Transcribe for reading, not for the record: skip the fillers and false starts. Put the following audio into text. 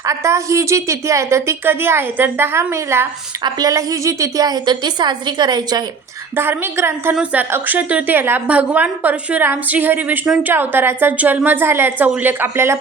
आता ही जी तिथी आहे तर ती कधी आहे? तर 10 मेला आपल्याला ही जी तिथी आहे तर ती साजरी करायची आहे. धार्मिक ग्रंथानुसार अक्षय तृतीयेला भगवान परशुराम श्रीहरी विष्णूंच्या अवताराचा जन्म झाल्याचा उल्लेख आपल्याला.